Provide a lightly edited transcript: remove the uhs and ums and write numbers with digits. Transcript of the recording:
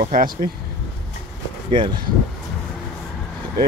Past me. Again,